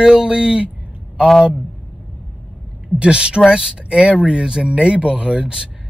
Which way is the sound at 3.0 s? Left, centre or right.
Right.